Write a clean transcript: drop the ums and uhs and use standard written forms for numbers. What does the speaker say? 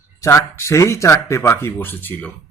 সেই চারটে পাখি বসেছিল।